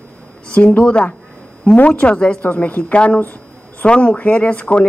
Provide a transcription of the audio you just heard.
Sin duda, muchos de estos mexicanos son mujeres con